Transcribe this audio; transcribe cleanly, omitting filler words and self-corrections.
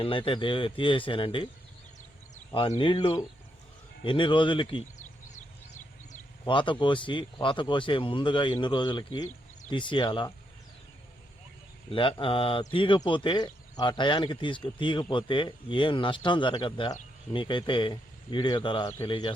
నిన్నైతే తీసేసానండి. ఆ నీళ్లు ఎన్ని రోజులకి కోత కోసే ముందుగా ఎన్ని రోజులకి తీసేయాలా, తీయకపోతే ఆ టయానికి తీయకపోతే ఏం నష్టం జరగద్దా, మీకైతే వీడియో ద్వారా తెలియజేస్తాను.